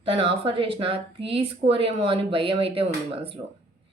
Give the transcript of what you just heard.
తను ఆఫర్ చేసినా తీసుకోరేమో అని భయం అయితే ఉంది మనసులో.